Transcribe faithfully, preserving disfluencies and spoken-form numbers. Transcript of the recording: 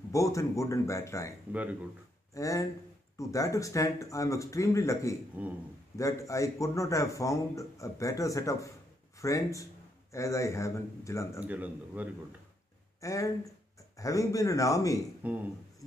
Both in good and bad time. Very good. And to that extent, I am extremely lucky that I could not have found a better set of friends as I have in Jalandhar. Jalandhar, very good. And having been in army,